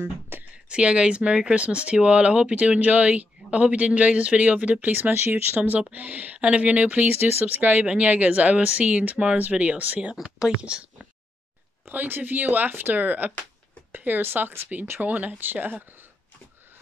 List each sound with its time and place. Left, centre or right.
0.0 s a sound: right
0.7 s speech: centre
5.1 s speech: right
7.2 s speech: right
7.8 s speech: right
10.1 s speech: centre
11.9 s speech: right